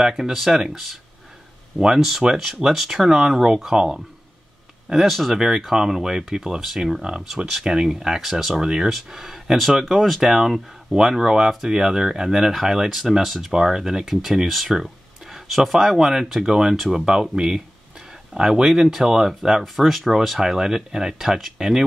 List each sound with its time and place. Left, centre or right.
0.1 s speech: centre
1.8 s speech: centre
5.0 s speech: centre
5.3 s speech: centre
8.5 s speech: centre
19.6 s speech: centre